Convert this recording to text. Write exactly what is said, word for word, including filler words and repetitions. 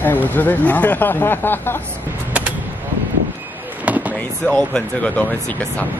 哎，我觉得很好听。每一次 open 这个都会是一个 surprise。